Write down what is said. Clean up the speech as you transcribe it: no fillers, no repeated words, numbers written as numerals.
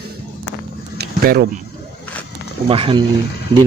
Perum Perumahan.